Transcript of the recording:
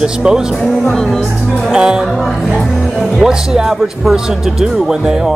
Disposal. And what's the average person to do when they